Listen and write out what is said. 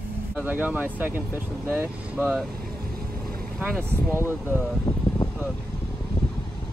As I got my second fish of the day, but kind of swallowed the hook.